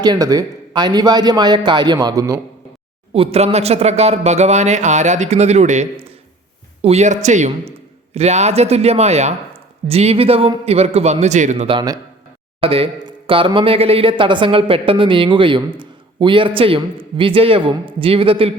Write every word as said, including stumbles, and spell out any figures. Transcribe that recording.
ക്കേണ്ടത് അനിവാര്യമായ കാര്യമാകുന്നു. ഉത്രം നക്ഷത്രക്കാർ ഭഗവാനെ ആരാധിക്കുന്നതിലൂടെ ഉയർച്ചയും രാജതുല്യമായ ജീവിതവും ഇവർക്ക് വന്നു ചേരുന്നതാണ്. അതെ, കർമ്മമേഖലയിലെ തടസ്സങ്ങൾ പെട്ടെന്ന് നീങ്ങുകയും ഉയർച്ചയും വിജയവും ജീവിതത്തിൽ.